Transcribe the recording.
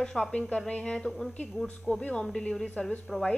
Shopping कर रहे हैं तो उनकी गुड्स को भी home delivery service provide.